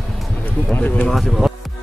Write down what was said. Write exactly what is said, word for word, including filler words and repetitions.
Oke, terima kasih, Pak.